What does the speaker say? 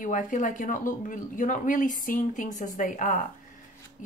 I feel like you're not really seeing things as they are.